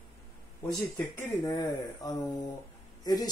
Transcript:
わし、てっきりね、